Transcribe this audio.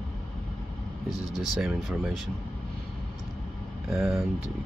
This is the same information, and you